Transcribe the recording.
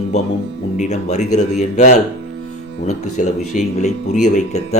துன்பமும் உன்னிடம் வருகிறது என்றால் உனக்கு சில விஷயங்களை புரிய வைக்கத்தான்.